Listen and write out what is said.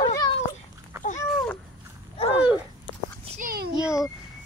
You.